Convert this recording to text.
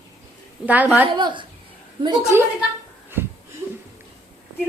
डाळ भात. मिरची.